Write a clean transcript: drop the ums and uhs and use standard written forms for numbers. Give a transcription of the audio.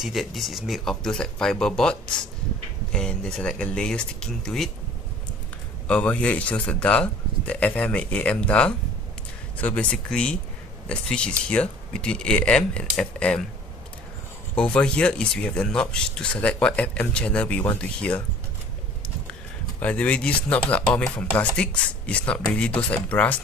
See that this is made of those like fiber boards, and there's like a layer sticking to it. Over here it shows the dial, the FM and AM dial. So basically the switch is here between AM and FM. Over here is we have the knobs to select what FM channel we want to hear. By the way, these knobs are all made from plastics. It's not really those like brass.